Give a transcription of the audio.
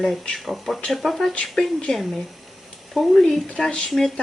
Mleczko. Potrzebować będziemy pół litra śmietany.